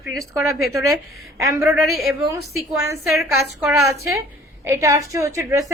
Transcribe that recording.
Prints করা, ভেতরে embroidery এবং সিকোয়েন্সের কাজ করা আছে। এটা আসছে হচ্ছে ড্রেসের।